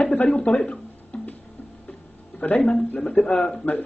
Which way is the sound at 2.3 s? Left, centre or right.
Left.